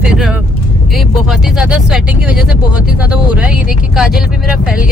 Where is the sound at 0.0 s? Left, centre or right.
Centre.